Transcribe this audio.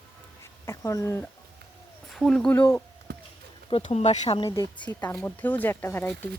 এখন ফুলগুলো প্রথমবার সামনে দেখছি, তার মধ্যেও যে একটা ভ্যারাইটি।